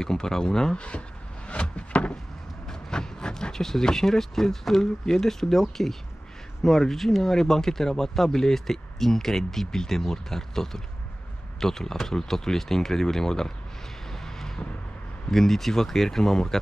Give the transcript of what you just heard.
Cumpăra una. Ce să zic, și în rest e destul de ok. Nu are rugină, are banchete rabatabile, este incredibil de murdar totul. Totul, absolut totul este incredibil de murdar. Gândiți-vă că ieri când m-am urcat